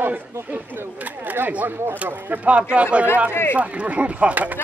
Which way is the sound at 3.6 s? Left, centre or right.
Right.